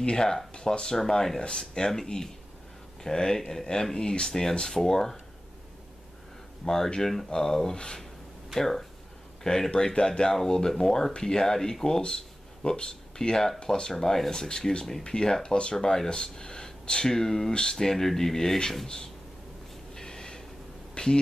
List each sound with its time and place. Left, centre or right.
0.0 s speech: centre
6.6 s speech: centre
15.7 s speech: centre
19.9 s a sound: centre